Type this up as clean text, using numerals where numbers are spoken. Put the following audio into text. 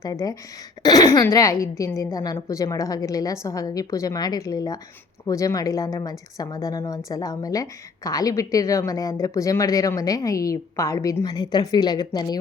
ಇದೆ. ಅಂದರೆ 5 ದಿನದಿಂದ ನಾನು ಪೂಜೆ ಮಾಡೋ ಹಾಗಿರಲಿಲ್ಲ. ಸೊ ಹಾಗಾಗಿ ಪೂಜೆ ಮಾಡಿರಲಿಲ್ಲ. ಪೂಜೆ ಮಾಡಿಲ್ಲ ಅಂದರೆ ಮನ್ಸಿಗೆ ಸಮಾಧಾನನೂ ಅನಿಸಲ್ಲ. ಆಮೇಲೆ ಖಾಲಿ ಬಿಟ್ಟಿರೋ ಮನೆ ಅಂದರೆ ಪೂಜೆ ಮಾಡದೇ ಇರೋ ಮನೆ ಈ ಪಾಳು ಬಿದ್ದ ಮನೆ ಥರ ಫೀಲ್ ಆಗುತ್ತೆ ನನಗೆ.